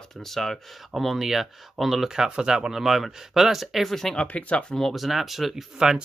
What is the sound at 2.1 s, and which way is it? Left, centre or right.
Speech, centre.